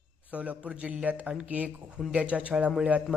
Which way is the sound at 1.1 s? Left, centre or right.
Right.